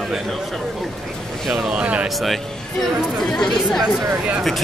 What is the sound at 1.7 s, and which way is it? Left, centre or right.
Speech, centre.